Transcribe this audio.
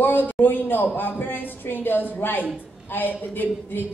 World growing up, our parents trained us right. They